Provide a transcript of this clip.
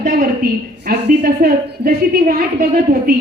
शब्दावरती अगदी तसंच जशी ती वाट बघत होती.